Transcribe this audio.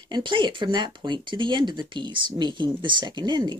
and play it from that point to the end of the piece, making the second ending.